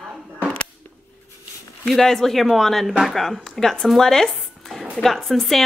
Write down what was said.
You guys will hear Moana in the background. I got some lettuce. I got some salmon.